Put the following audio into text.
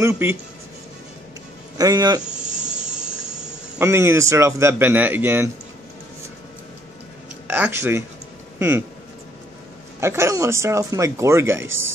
Loopy. I mean, I'm thinking to start off with that Bennett again. Actually, I kind of want to start off with my Gourgeist.